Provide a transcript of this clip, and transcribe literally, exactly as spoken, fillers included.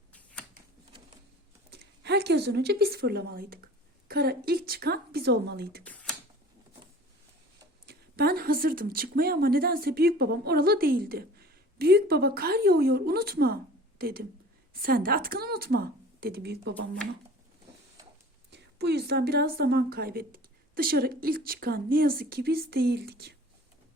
Herkesten önce biz fırlamalıydık. Kara ilk çıkan biz olmalıydık. Ben hazırdım çıkmaya ama nedense büyük babam oralı değildi. Büyük baba kar yağıyor unutma dedim. Sen de atkını unutma dedi büyük babam bana. Bu yüzden biraz zaman kaybettik. Dışarı ilk çıkan ne yazık ki biz değildik.